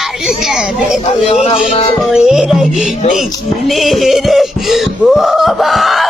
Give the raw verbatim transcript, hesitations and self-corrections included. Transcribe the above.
ওই রে দেখিনি রে ও।